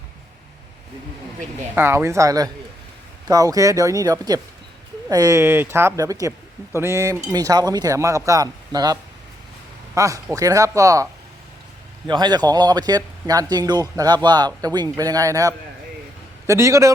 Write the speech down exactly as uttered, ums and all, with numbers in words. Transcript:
เป็นแดง อ่าเอาวินใส่เลย ก็โอเค เดี๋ยวอันนี้เดี๋ยวไปเก็บ ไอ้ชาร์ปเดี๋ยวไปเก็บ ตัวนี้มีชาร์ปเขามีแถมมากับก้านนะครับ อ่ะโอเคนะครับก็ เดี๋ยวให้เจ้าของลองเอาไป test งานจริงดูนะครับ ว่าจะวิ่งเป็นยังไงนะครับ จะดีก็เดิม